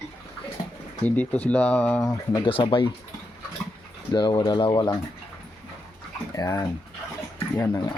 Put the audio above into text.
Hindi to sila nagasabay. Dalawa-dalawa lang. Yan. Yan ang